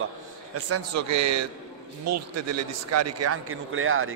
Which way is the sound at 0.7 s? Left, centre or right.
Right.